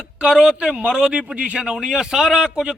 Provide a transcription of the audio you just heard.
کرو تے مرو دی پوزیشن آؤنی آ، سارا کجھ۔